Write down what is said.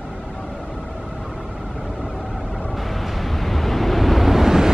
(no speech)